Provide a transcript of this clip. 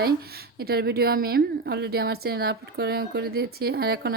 এটার ভিডিও আমি অলরেডি আমার চ্যানেলে আপলোড করে করে দিয়েছি। আর এখন।